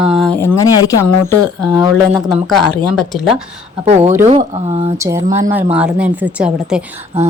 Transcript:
എങ്ങനെയായിരിക്കും അങ്ങോട്ട് ഉള്ളതെന്നൊക്കെ നമുക്ക് അറിയാൻ പറ്റില്ല. അപ്പോൾ ഓരോ ചെയർമാൻമാർ മാറുന്നതനുസരിച്ച് അവിടുത്തെ